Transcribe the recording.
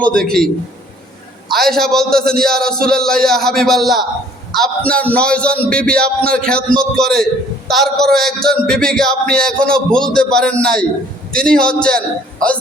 দেখি। আয়েশা বলতেছেন, ইয়া রাসূলুল্লাহ, ইয়া হাবিবাল্লাহ, আপনার 9 জন বিবি আপনার খেদমত করে, তারপরও একজন বিবিকে আপনি এখনো ভুলতে পারেন নাই, তিনি হচ্ছেন।